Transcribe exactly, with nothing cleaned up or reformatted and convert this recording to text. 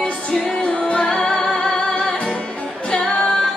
It's true. I